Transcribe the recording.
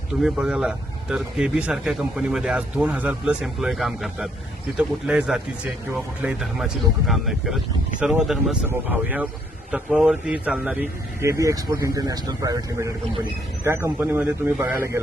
तुम्ही बघाला तर केबी सारख्या कंपनीमध्ये आज 2000+ एम्प्लॉय काम करतात. तिथं कुठल्याही जातीचे किंवा कुठल्याही धर्माची लोक काम नाहीत करत. सर्व धर्म समभाव ह्या तत्वावरती चालणारी KB export international private limited company. त्या कंपनीमध्ये तुम्ही बघायला गेला.